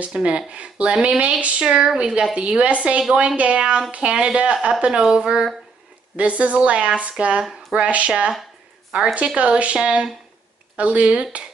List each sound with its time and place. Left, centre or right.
0.1 s speech: centre
6.1 s speech: right